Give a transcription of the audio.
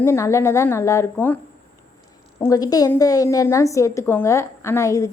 நல்லெண்ணெய் தான் நல்லாயிருக்கும். உங்கள்கிட்ட எந்த எண்ணெய் இருந்தாலும் சேர்த்துக்கோங்க. ஆனால் இது.